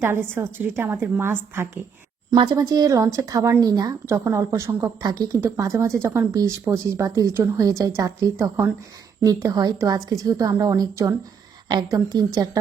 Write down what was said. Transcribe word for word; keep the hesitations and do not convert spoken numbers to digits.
ডালের চচ্চড়িটা আমাদের মাছ থাকে। মাঝে মাঝে লঞ্চে খাবার নিই না যখন অল্প সংখ্যক থাকি, কিন্তু মাঝে মাঝে যখন বিশ পঁচিশ বা তিরিশ জন হয়ে যায় যাত্রী তখন নিতে হয়। তো আজকে যেহেতু আমরা অনেকজন, একদম তিন চারটা।